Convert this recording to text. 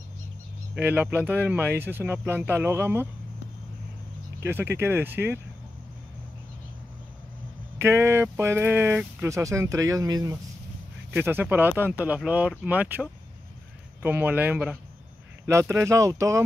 La planta del maíz es una planta alógama. ¿Eso qué quiere decir? Que puede cruzarse entre ellas mismas, que está separada tanto la flor macho como la hembra. La otra es la autógama.